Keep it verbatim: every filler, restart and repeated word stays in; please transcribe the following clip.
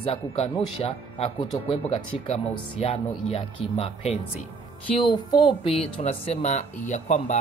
Za kukanusha kutokuwepo katika mahusiano ya kimapenzi. Kiufupi tunasema ya kwamba.